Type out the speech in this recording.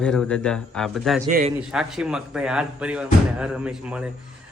ભૈરવ દાદા, આ બધા છે એની સાક્ષીમાં કે ભાઈ આ જ પરિવાર મને હર હંમેશ મળે.